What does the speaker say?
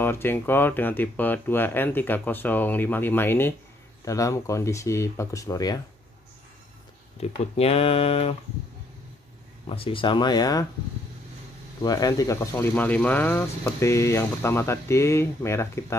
Jengkol dengan tipe 2N3055 ini dalam kondisi bagus lur ya. Berikutnya masih sama ya, 2N3055 seperti yang pertama tadi, merah kita.